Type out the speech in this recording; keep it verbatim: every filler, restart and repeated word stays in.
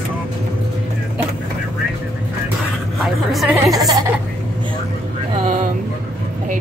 Hyperspace. Um, I hate.